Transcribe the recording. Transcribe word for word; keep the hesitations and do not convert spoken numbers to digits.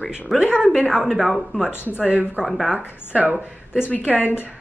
Really haven't been out and about much since I've gotten back. So this weekend,